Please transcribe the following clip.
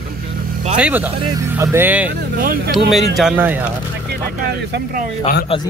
सही बता। अबे तू मेरी जाना यार।